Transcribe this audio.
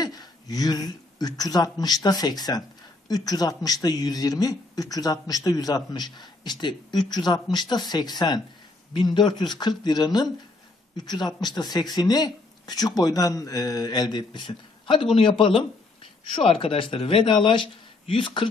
100, 360'ta 80, 360'ta 120, 360'ta 160. İşte 360'ta 80, 1440 liranın 360'ta 80'i küçük boydan elde etmişsin. Hadi bunu yapalım. Şu arkadaşları vedalaş. 140.